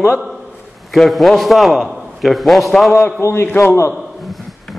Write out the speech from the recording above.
Какво става? Какво става, ако ни кълнат?